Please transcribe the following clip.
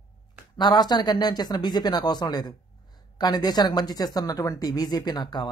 నా రాష్ట్రానికి అన్యాయం చేసిన బీజేపీ నాకు అవసరం లేదు, కానీ దేశానికి మంచి చేస్తున్నటువంటి బీజేపీ నాకు కావాలి.